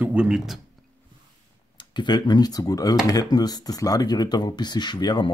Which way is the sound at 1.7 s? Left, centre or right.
Left.